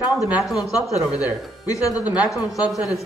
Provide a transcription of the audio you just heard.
Found the maximum subset over there. We said that the maximum subset is